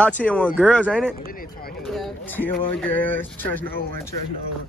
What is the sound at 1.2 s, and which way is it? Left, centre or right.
Speech, left.